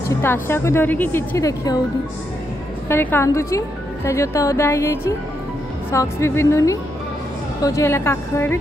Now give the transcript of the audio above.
ତାଶାକୁ ଧରିକି କିଛି ଦେଖି ହେଉନି, ଖାଲି କାନ୍ଦୁଛି। ତା ଜୋତା ଓଦା ହେଇଯାଇଛି, ସକ୍ସ ବି ପିନ୍ଧୁନି, କହୁଛି ହେଲା କାଖ ହେବି।